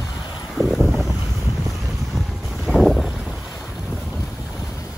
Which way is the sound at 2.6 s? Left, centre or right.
Centre.